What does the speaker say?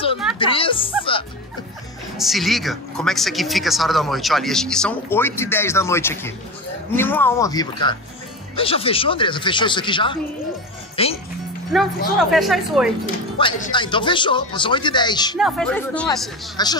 Andressa! Se liga como é que isso aqui fica essa hora da noite. Olha, e são 8h10 da noite aqui. Nenhuma alma viva, cara. Mas já fechou, Andressa? Fechou isso aqui já? Sim. Hein? Não, fechou não, fecha às 8. Ué, então fechou. São 8h10. Não, fecha às 9. Fecha.